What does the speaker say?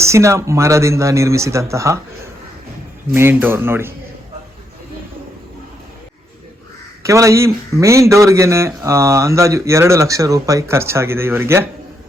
ಹಲಸಿನ ಮರದಿಂದ ನಿರ್ಮಿಸಿದಂತಹ main door ನೋಡಿ. ಕೇವಲ ಈ ಮೇನ್ ಡೋರ್ಗೆನೆ ಅಂದಾಜು 2 ಲಕ್ಷ ರೂಪಾಯಿ ಖರ್ಚಾಗಿದೆ ಇವರಿಗೆ.